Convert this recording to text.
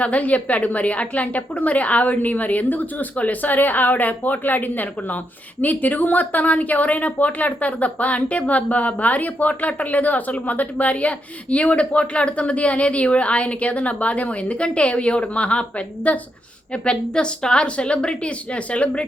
కథలు చెప్పాడు. మరి అట్లాంటప్పుడు మరి ఆవిడ్ని మరి ఎందుకు చూసుకోలేదు? సరే ఆవిడ పోట్లాడింది అనుకున్నాం. నీ తిరుగుమోత్తనానికి ఎవరైనా పోట్లాడతారు తప్ప, అంటే భార్య పోట్లాడటం లేదు, అసలు మొదటి భార్య ఈవిడ పోట్లాడుతున్నది అనేది ఆయనకి ఏదైనా బాధేమో. ఎందుకంటే ఈవిడ మహా పెద్ద పెద్ద స్టార్ సెలబ్రిటీ.